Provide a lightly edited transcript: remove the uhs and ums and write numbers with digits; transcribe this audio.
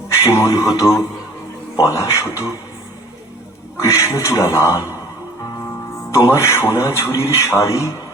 শিমুল হতো, পলাশ হতো, কৃষ্ণচূড়া লাল, তোমার সোনাঝুরির শাড়ি।